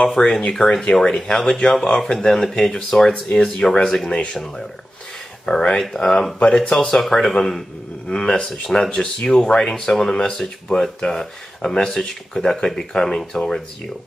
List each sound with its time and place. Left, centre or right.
0.0 s speech: left
3.1 s speech: left
5.4 s speech: centre
6.9 s speech: centre